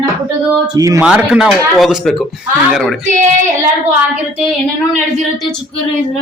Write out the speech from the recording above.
ಪುಟ್ಟದು. ಈ ಮಾರ್ಕ್ ನಾವು ಹೋಗಿಸ್ಬೇಕು ಹೆಂಗಾರ ಮಾಡಿ. ಆಗುತ್ತೆ, ಎಲ್ಲಾರ್ಗು ಆಗಿರುತ್ತೆ, ಏನೇನೋ ನಡೆದಿರುತ್ತೆ ಚಿಕ್ಕ.